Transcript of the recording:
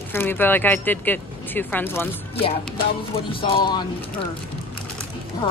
For me, but like I did get two friends ones. Yeah, that was what you saw on her.